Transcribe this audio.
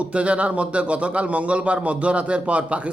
উত্তেজনার মধ্যে গতকাল মঙ্গলবার মধ্যরাতের পর।